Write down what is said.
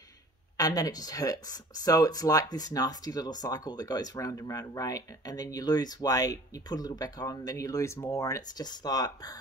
And then it just hurts. So it's like this nasty little cycle that goes round and round and round. And then you lose weight, you put a little back on, then you lose more. And it's just like,